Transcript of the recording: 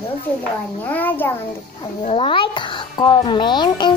Videonya jangan lupa di like, comment, and